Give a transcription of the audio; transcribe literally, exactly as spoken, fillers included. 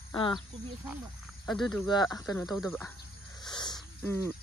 ꯑꯥ, ꯑꯗꯨꯗꯨꯒ ꯀꯩꯅꯣ ꯇꯧꯗꯕ꯫ ꯎꯝ꯫